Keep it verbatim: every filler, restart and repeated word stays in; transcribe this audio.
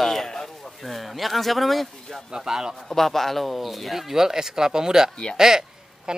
Nah, ini Akang siapa namanya? Bapak Alo. Oh, Bapak Alo. Iya. Jadi jual es kelapa muda. Iya. Eh, kan.